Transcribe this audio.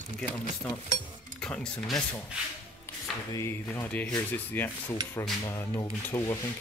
And get on and start cutting some metal. So the idea here is this is the axle from Northern Tool, I think.